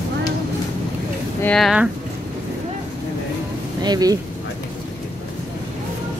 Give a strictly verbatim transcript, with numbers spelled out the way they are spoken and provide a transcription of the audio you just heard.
Yeah. Maybe.